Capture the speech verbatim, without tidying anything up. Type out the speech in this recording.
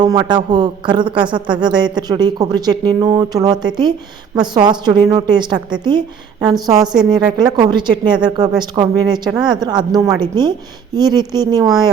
ಮಟ ಹೋ ಕರ್ದು ಕಾಸ ತೆಗೆದು ಇದ್ರ ಜೋಡಿ ಕೊಬ್ಬರಿ ಚಟ್ನಿನೂ ಚಲೋ ಆತೈತಿ ಮತ್ತು ಸಾಸ್ ಜೋಡಿನೂ ಟೇಸ್ಟ್ ಆಗ್ತೈತಿ. ನಾನು ಸಾಸ್ ಏನು ಇರಾಕಿಲ್ಲ, ಕೊಬ್ಬರಿ ಚಟ್ನಿ ಅದಕ್ಕೆ ಬೆಸ್ಟ್ ಕಾಂಬಿನೇಷನ್, ಅದ್ರ ಅದನ್ನೂ ಮಾಡಿದ್ನಿ. ಈ ರೀತಿ ನೀವು.